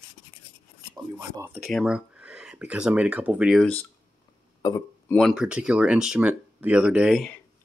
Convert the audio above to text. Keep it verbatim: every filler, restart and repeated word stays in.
Let me wipe off the camera because I made a couple videos of a, one particular instrument the other day.